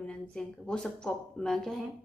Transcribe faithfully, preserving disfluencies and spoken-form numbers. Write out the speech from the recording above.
Zinc, वो सब क्या है?